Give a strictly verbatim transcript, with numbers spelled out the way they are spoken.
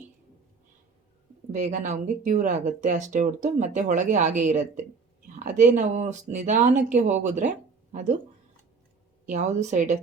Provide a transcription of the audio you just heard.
ಬೇಗ ನಮಗೆ ಕ್ಯೂರ್ ಆಗುತ್ತೆ ಅಷ್ಟೇ ಹೊರತು ಮತ್ತು ಒಳಗೆ ಹಾಗೇ ಇರುತ್ತೆ. ಅದೇ ನಾವು ನಿಧಾನಕ್ಕೆ ಹೋಗಿದ್ರೆ ಅದು ಯಾವುದು ಸೈಡ್.